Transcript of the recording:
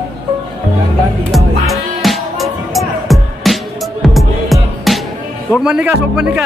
Huwag manigas, huwag manigas.